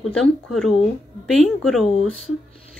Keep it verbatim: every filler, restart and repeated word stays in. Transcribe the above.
Algodão cru, bem grosso.